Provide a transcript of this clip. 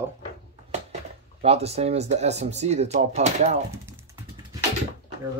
About the same as the SMC that's all puffed out. Here.